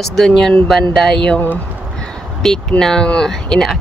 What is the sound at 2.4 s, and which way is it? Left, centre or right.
Speech, centre.